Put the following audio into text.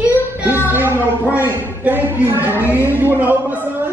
This is no prank. Thank you, Jaliyah. You want to hold my son?